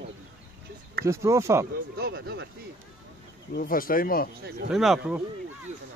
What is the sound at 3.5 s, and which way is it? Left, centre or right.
Speech, left.